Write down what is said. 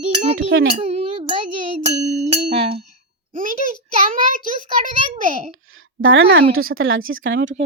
মিঠু খেয়ে নে। হ্যাঁ। মিঠু চামড়া চুজ করো, দেখবে। দাঁড়া না, মিঠুর সাথে লাগছিস কেন? মিঠু খেয়ে।